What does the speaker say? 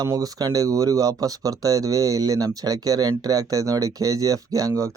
ಮುಗಿಸ್ಕೊಂಡು ಈಗ ಊರಿಗೆ ವಾಪಸ್ ಬರ್ತಾ ಇದ್ವಿ. ಇಲ್ಲಿ ನಮ್ಮ ಚಳ್ಳಕೆರೆ ಎಂಟ್ರಿ ಆಗ್ತಾ ಇದ್ ನೋಡಿ, KGF gang.